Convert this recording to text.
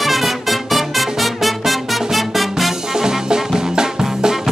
(no speech)